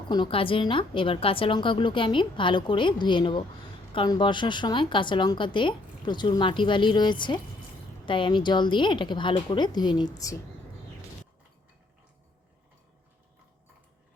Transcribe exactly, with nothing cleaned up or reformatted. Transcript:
কোনো কাজের না। এবার কাঁচা লঙ্কাগুলোকে আমি ভালো করে ধুয়ে নেব, কারণ বর্ষার সময় কাঁচা লঙ্কাতে প্রচুর মাটি বালি রয়েছে, তাই আমি জল দিয়ে এটাকে ভালো করে ধুয়ে নিচ্ছি।